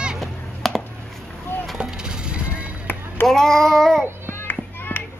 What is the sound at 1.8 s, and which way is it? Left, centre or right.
Music, centre.